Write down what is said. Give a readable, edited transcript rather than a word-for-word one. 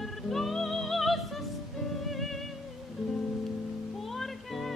Porque.